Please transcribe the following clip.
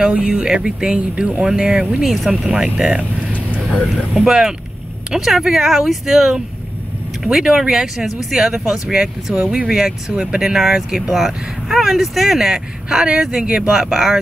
Show you everything you do on there. We need something like that. I've heard of that. But I'm trying to figure out how we doing reactions. We see other folks reacting to it. We react to it, but then ours get blocked. I don't understand that. How theirs didn't get blocked, but ours.